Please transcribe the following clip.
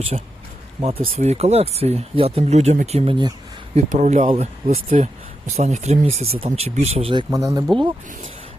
Мати в своїй колекції. Я тим людям, які мені відправляли листи останніх 3 місяці там чи більше вже, як мене не було.